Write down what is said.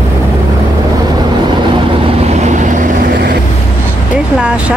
Peb hla sab.